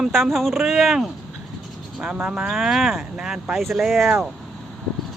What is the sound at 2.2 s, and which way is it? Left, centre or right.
Speech, centre.